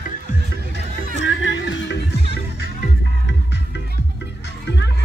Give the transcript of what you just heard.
Berapa ini?